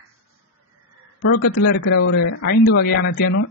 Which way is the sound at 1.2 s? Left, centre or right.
Left.